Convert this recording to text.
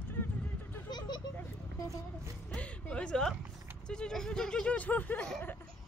Ngồi xuống.